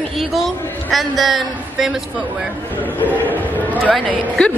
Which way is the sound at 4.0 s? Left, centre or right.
Centre.